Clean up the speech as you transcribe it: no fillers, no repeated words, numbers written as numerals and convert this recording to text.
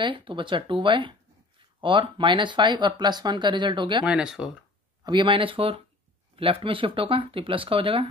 तो बचा 2y और -5 और +1 का रिजल्ट हो गया -4। अब ये -4 लेफ्ट में शिफ्ट होगा तो ये प्लस का हो जाएगा।